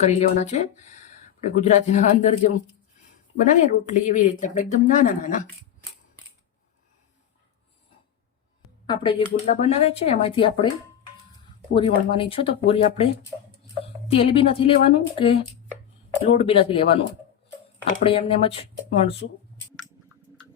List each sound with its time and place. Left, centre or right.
0.0 s speech: left
8.9 s speech: centre
11.7 s speech: centre
18.0 s speech: centre
19.2 s speech: left